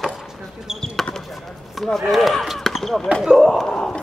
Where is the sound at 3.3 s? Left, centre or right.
Centre.